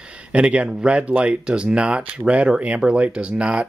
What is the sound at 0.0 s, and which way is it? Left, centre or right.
Speech, centre.